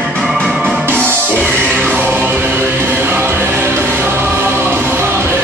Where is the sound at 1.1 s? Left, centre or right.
Right.